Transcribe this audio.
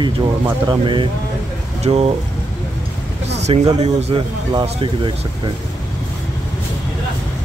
जो मात्रा में जो single use plastic देख सकते हैं।